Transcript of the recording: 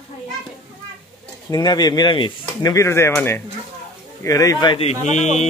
नोंना बे मिरामिस, नों बेदर जाया माने? ओरैबायदि हि।